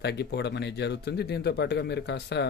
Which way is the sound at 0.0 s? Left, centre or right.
Left.